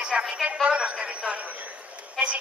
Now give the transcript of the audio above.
Se aplique en todos los territorios. El